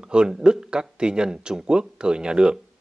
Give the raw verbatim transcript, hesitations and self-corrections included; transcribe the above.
hơn đứt các thi nhân Trung Quốc thời nhà Đường.